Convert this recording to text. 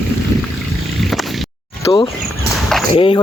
তো এই।